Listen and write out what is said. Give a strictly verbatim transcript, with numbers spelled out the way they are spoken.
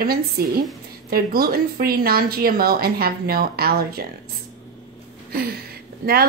Vitamin C. They're gluten-free, non G M O, and have no allergens. Now